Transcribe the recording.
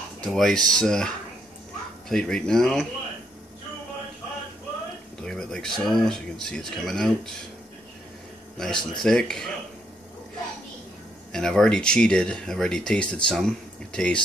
Deweiss plate right now. Leave it like so, so you can see it's coming out nice and thick. And I've already cheated. I've already tasted some. It tastes